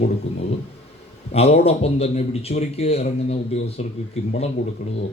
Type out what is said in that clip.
കൊടുക്കുന്നത്, അതോടൊപ്പം തന്നെ പിടിച്ചുപറിക്ക് ഇറങ്ങുന്ന ഉദ്യോഗസ്ഥർക്ക് കിമ്പളം കൊടുക്കുന്നതും.